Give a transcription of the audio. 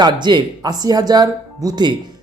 রাজ্যের 80,000 বুথে।